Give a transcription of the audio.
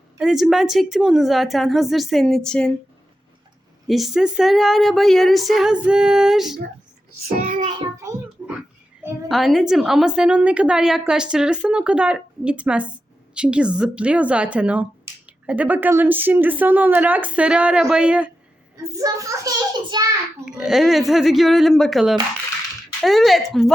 Anneciğim, ben çektim onu zaten. Hazır senin için. İşte sarı araba yarışı hazır. Şöyle yapayım da. Anneciğim, ama sen onu ne kadar yaklaştırırsan o kadar gitmez. Çünkü zıplıyor zaten o. Hadi bakalım şimdi son olarak sarı arabayı. Zıplayacak. Evet, hadi görelim bakalım. Evet.